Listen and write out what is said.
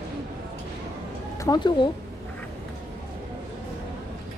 30 euros.